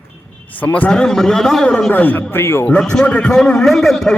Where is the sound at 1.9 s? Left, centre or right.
Left.